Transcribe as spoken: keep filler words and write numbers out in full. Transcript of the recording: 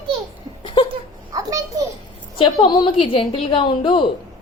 చెప్పు అమ్మమ్మకి, జెంటిల్ గా ఉండు.